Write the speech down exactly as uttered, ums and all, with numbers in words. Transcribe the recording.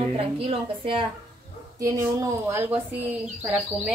Tranquilo, aunque sea, tiene uno algo así para comer.